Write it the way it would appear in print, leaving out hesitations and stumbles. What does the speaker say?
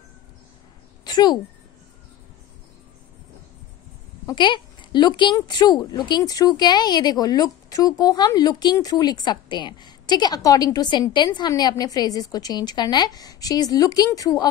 through. Okay, looking through, looking through क्या है? ये देखो, लुक थ्रू को हम लुकिंग थ्रू लिख सकते हैं, ठीक है। According to sentence हमने अपने फ्रेजेस को चेंज करना है। She is looking through a